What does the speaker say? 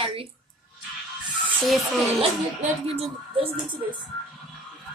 Sorry. Okay, let's get to this.